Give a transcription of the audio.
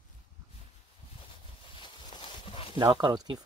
De akarod ki?